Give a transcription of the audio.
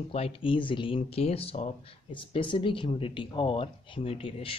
Quite easily in case of a specific humidity or humidity ratio.